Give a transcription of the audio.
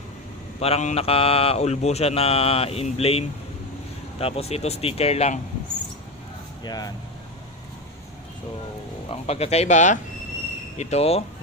Parang naka-ulbo siya na emblem. Tapos ito sticker lang. Yan. So, ang pagkakaiba, ito.